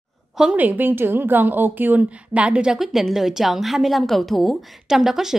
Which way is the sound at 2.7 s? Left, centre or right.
Centre.